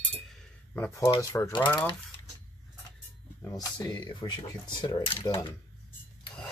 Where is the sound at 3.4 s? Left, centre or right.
Centre.